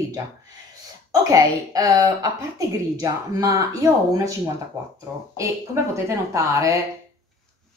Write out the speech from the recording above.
Grigia. Ok, a parte grigia, ma io ho una 54 e come potete notare.